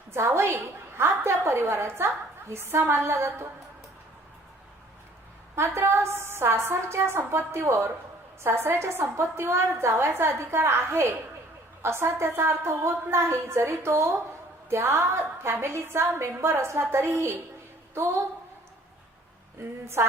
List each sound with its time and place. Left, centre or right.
0.1 s a woman's voice: right
5.5 s a woman's voice: right
8.4 s a woman's voice: right
20.0 s a woman's voice: right